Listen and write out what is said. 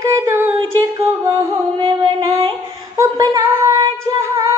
एक दूजे को बाहों में बनाए अपना जहां।